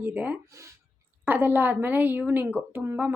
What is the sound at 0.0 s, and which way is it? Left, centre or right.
A woman's voice, right.